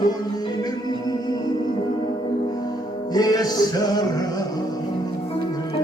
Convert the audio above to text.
옛사랑을.